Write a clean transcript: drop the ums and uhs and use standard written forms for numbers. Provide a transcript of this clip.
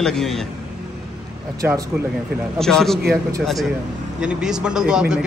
लगी हुई हैं? 4 स्कूल लगे हैं फिलहाल, अभी शुरू किया कुछ ऐसा ही है। यानी 20 बंडल तो आपका।